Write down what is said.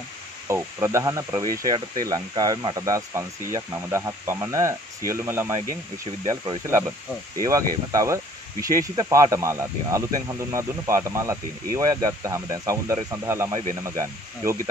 ඔව්, ප්‍රධාන ප්‍රවේශ යටතේ ලංකාවෙම 8500ක් 9000ක් පමණ සියලුම ළමයිගෙන් විශ්වවිද්‍යාල ප්‍රවේශ ලබනවා. ඒ වගේම තව විශේෂිත පාඨමාලා තියෙනවා. අලුතෙන් හඳුන්වා දුන්නු පාඨමාලා තියෙනවා. ඒ අය ගත්තාම දැන් සෞන්දර්ය සඳහා ළමයි වෙනම ගන්න. යෝග්‍යතා.